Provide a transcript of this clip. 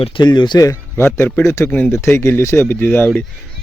થયેલું છે, વાતર પીડ્યું થયું અંદર થઈ ગયેલું છે બધી આવડી.